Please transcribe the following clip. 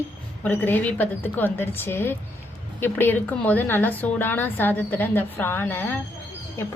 ஒரு கிரேவி பதத்துக்கு வந்துருச்சு. இப்படி இருக்கும்போது நல்லா சூடான சாதத்தில் இந்த ஃப்ரானை.